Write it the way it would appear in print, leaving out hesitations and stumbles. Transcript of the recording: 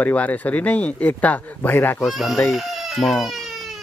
परिवार यसरी नै एकता भइरहेको होस् भन्दै म।